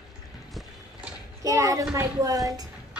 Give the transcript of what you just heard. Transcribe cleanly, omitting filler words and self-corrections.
Get out of my world.